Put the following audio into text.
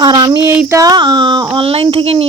আর আমি এইটা অনলাইন থেকে নিয়ে।